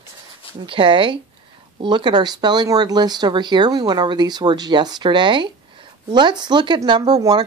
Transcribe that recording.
Okay, look at our spelling word list over here. We went over these words yesterday. Let's look at number 1.